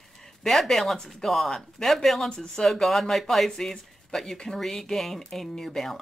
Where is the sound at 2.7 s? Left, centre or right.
Centre.